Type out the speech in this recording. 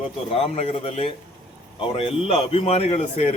ಇವತ್ತು ರಾಮನಗರದಲ್ಲಿ ಅವರ ಎಲ್ಲ ಅಭಿಮಾನಿಗಳು ಸೇರಿ.